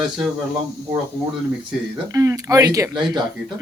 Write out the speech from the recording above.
വെള്ളം കൂടെ കൂടുതൽ മിക്സ് ചെയ്ത് ഒഴിക്കും. ലൈറ്റ് ആക്കിയിട്ട്.